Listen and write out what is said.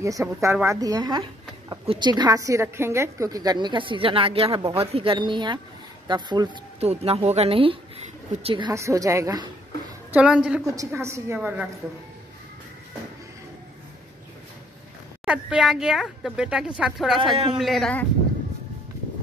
ये सब उतरवा दिए हैं। अब कुच्ची घास ही रखेंगे क्योंकि गर्मी का सीज़न आ गया है, बहुत ही गर्मी है, तो फूल तो उतना होगा नहीं, कुच्ची घास हो जाएगा। चलो अंजलि कुच्ची घास ये वाला रख दो। छत पे आ गया तो बेटा के साथ थोड़ा सा घूम ले रहे हैं।